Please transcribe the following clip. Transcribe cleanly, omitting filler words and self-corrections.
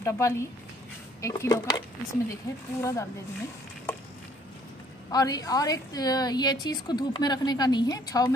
डब्बा ली 1 किलो का, इसमें देखें पूरा डाल दे दी मैं। और एक ये चीज़ को धूप में रखने का नहीं है, छाँव में।